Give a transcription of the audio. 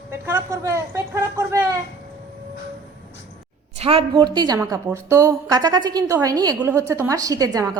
পেট খারাপ করবে, পেট খারাপ করবে। ছাদ ভর্তি জামা কাপড়, তো কাছাকাছি কিন্তু হয়নি, এগুলো হচ্ছে তোমার শীতের জামা।